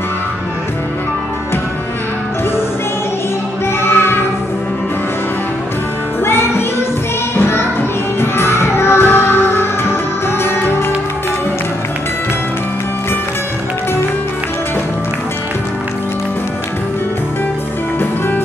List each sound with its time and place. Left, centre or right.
3.8 s music: left
6.2 s music: left